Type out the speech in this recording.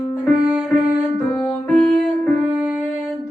Ре, ре, до, мі, ре.